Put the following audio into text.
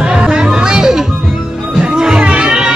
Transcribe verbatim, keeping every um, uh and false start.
Oui.